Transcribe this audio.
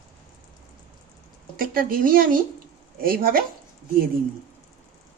প্রত্যেকটা ডিমই আমি এইভাবে দিয়ে দিন।